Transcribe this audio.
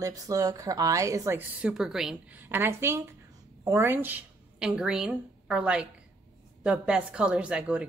Lips look, her eye is like super green. And I think orange and green are like the best colors that go together.